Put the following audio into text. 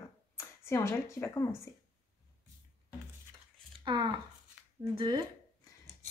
C'est Angèle qui va commencer. 1, 2.